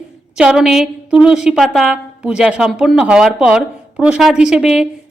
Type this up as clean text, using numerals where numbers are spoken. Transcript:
চরণে তুলসী পাতা পূজা সম্পন্ন হওয়ার পর প্রসাদ হিসেবে।